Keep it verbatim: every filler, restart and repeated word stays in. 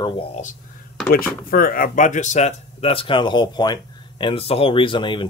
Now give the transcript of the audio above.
Walls, which for a budget set, that's kind of the whole point, and it's the whole reason I even